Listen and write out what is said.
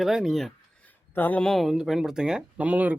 நீங்கள் தாராளமாக வந்து பயன்படுத்துங்க. நம்மளும்.